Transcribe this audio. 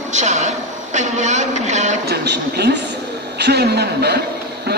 4 Prayag Attention please. Train number.